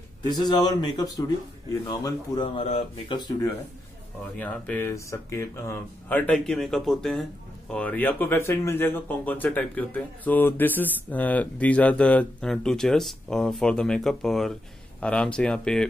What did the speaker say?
This is our makeup studio. ये normal पूरा हमारा मेकअप स्टूडियो है और यहाँ पे सबके हर टाइप के मेकअप होते हैं और ये आपको वेबसाइट मिल जाएगा कौन कौन से टाइप के होते हैं। So this is these are the two chairs for the makeup और आराम से यहाँ पे।